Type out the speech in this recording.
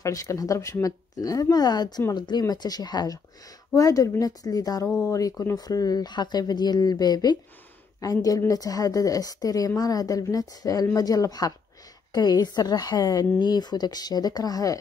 علاش كنهضر باش ما تمرض لي ما حتى شي حاجة. وهادو البنات اللي ضروري يكونوا في الحقيبة ديال ال bébé. عندي البنات هذا ستيريمار، هذا البنات الماء ديال البحر كيسرح النيف وداك الشيء، هذاك راه.